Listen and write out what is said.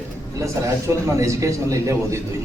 ಇಲ್ಲ sir, actually ನಾನು ಎಜುಕೇಷನಲ್ಲಿ ಇಲ್ಲೇ ಓದಿದ್ದು.